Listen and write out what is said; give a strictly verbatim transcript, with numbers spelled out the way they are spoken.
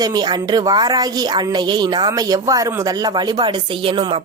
அன்று வாராகி அன்னையை நாம எவ்வாறு முதல்ல வழிபாடு செய்யணும்?